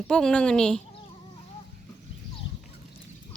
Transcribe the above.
ปุ้งหนึงอันนี้